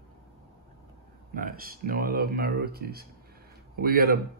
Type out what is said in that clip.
Nice. No, I love my rookies. We got a